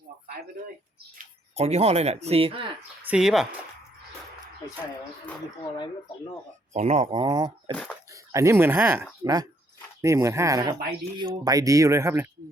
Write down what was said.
ออกขายไปด้วย ของยี่ห้ออะไรเนี่ยซี ห้า ซีป่ะ ไม่ใช่เหรอยี่ห้ออะไรไม่รู้ของนอกอ่ะ ของนอกอ๋ออันนี้15,000นะ นี่15,000นะครับ ใบดีอยู่ ใบดีอยู่เลยครับเนี่ย